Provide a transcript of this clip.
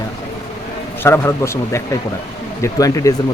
সারা ভারতবর্ষের মধ্যে একটাই প্রোডাক্ট যে 20 ডেজের মধ্যে।